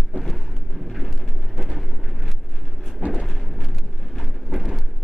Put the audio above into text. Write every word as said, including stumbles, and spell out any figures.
(no speech)